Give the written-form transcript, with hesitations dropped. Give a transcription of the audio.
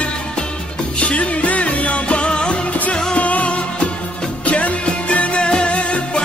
Şimdi yabancı kendine.